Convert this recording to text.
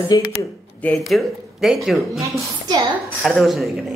ജയിച്ചു ജയിച്ചു ജയിച്ചു. നെക്സ്റ്റ് അടുത്ത ക്വസ്റ്റ്യൻ ചോദിക്കട്ടെ.